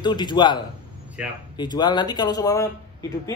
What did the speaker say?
Itu dijual. Siap. Dijual nanti kalau semua hidupin.